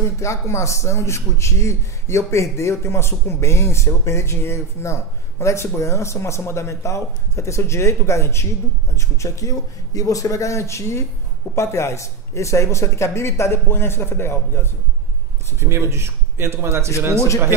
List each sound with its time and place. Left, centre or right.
0.0 s a man's voice: left
15.7 s a man's voice: right